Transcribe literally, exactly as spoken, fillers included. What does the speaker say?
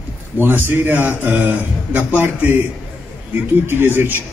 Buonasera, eh, da parte di tutti gli esercitatori.